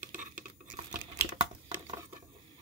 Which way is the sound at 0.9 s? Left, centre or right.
Right.